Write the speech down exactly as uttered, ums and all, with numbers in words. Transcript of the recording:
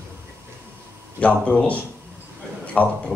Jan Puls had het